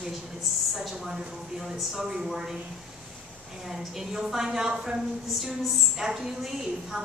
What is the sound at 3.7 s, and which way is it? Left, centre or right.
A woman's voice, centre.